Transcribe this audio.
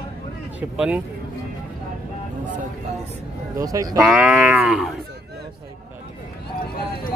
56 941। 241। 941।